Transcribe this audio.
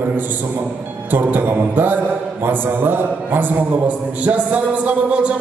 Usı tort taǵamınday mazalı, mazmunlı bolsın deymiz. Jaslarımızǵa bir qol.